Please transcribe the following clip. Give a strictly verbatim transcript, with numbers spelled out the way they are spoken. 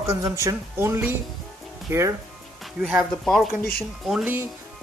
Consumption only. Here you have the power condition only.